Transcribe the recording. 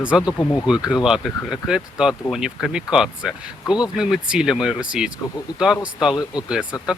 За допомогою крилатих ракет та дронів камікадзе. Головними цілями російського удару стали Одеса та